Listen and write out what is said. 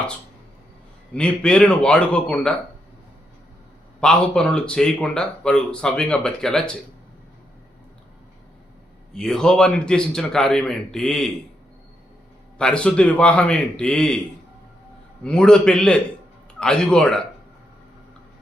నీ పేరును వాడుకోకుండా, పాప పనులు చేయకుండా వారు సవ్యంగా బతికేలా చేయి. యెహోవా నిర్దేశించిన కార్యం ఏంటి? పరిశుద్ధ వివాహం ఏంటి? మూడో పెళ్ళి అది కూడా.